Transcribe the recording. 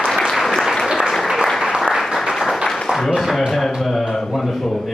We also have a wonderful